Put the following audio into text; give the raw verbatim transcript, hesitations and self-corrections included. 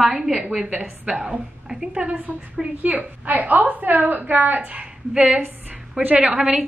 It with this though. I think that this looks pretty cute. I also got this, which I don't have any.